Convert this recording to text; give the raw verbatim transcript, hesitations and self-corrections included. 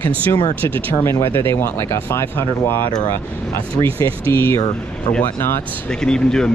Consumer to determine whether they want like a five hundred watt or a, a three fifty or, or Yes. whatnot. They can even do a